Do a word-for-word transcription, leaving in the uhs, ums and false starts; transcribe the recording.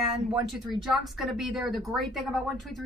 And one two three Junk's gonna be there. The great thing about one two three